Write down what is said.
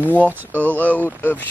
What a load of